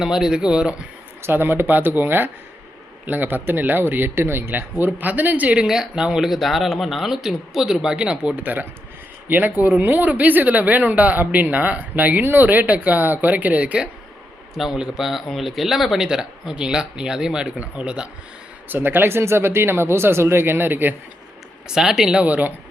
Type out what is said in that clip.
மாதிரி இதுக்கு வரும். ஸோ அதை மட்டும் பார்த்துக்கோங்க. இல்லைங்க, 10ன்னு இல்லை, ஒரு 8ன்னு வைங்களேன். ஒரு 15 எடுங்க, நான் உங்களுக்கு தாராளமாக 430 ரூபாய்க்கு நான் போட்டு தரேன். எனக்கு ஒரு 100 பீஸ் இதில் வேணும்டா அப்படின்னா நான் இன்னும் ரேட்டை குறைக்கிறதுக்கு நான் உங்களுக்கு எல்லாமே பண்ணித்தரேன். ஓகேங்களா? நீங்கள் அதிகமாக எடுக்கணும், அவ்வளோதான். ஸோ இந்த கலெக்ஷன்ஸை பற்றி நம்ம புதுசாக சொல்கிறதுக்கு என்ன இருக்குது? சாட்டினில் வரும்.